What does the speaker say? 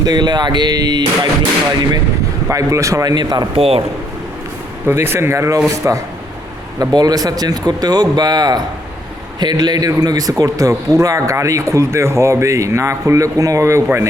গেলে আগে এই পাইপগুলো সরাই নিবে, পাইপগুলো সরাই নিয়ে তারপর। তো দেখছেন গাড়ির অবস্থা, এটা বল রেসার চেঞ্জ করতে হোক বা হেডলাইটের কোনো কিছু করতে হোক, পুরা গাড়ি খুলতে হবেই, না খুললে কোনোভাবে উপায় নেই।